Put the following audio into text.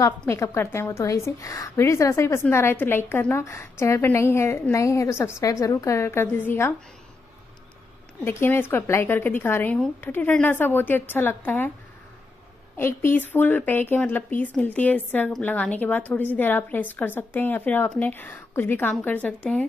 आप मेकअप करते हैं वो तो है ही सही। वीडियो ज़रा सा भी पसंद आ रहा है तो लाइक करना, चैनल पे नए हैं तो सब्सक्राइब ज़रूर कर दीजिएगा। देखिए मैं इसको अप्लाई करके दिखा रही हूँ। ठंडा ठंडा सा बहुत ही अच्छा लगता है। एक पीसफुल पैक है, मतलब पीस मिलती है इससे लगाने के बाद। थोड़ी सी देर आप रेस्ट कर सकते हैं या फिर आप अपने कुछ भी काम कर सकते हैं।